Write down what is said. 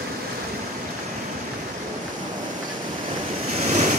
(no speech)